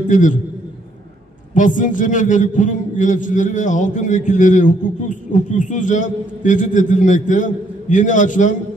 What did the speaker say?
Basın, cemevleri, kurum yöneticileri ve halkın vekilleri hukuksuzca tecrit edilmekte. Yeni açılan